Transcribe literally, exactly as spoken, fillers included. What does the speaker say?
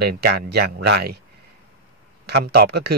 เนินการอย่างไร คำตอบก็คือ